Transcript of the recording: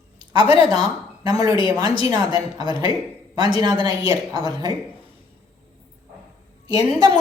அவரை தான் நம்மளுடைய வாஞ்சிநாதன் அவர்கள், வாஞ்சிநாதன் ஐயர் அவர்கள் எந்த